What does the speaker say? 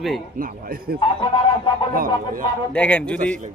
না ভাই। দেখেন যদি।